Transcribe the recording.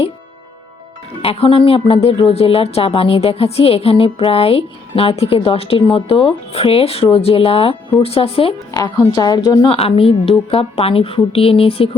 এখন আমি আপনাদের রোজেলার চা বানিয়ে দেখাচ্ছি। এখানে প্রায় 9 থেকে 10টির মতো fresh rosella fruits আছে। এখন চায়ের জন্য আমি 2 কাপ পানি ফুটিয়ে নিয়েছি।